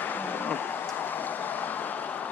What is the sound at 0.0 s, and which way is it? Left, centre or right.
Vehicle, left.